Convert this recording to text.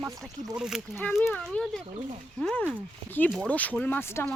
মাছটা কি বড় দেখলাম। আমিও দেখলাম। কি বড় শোল মাছটা।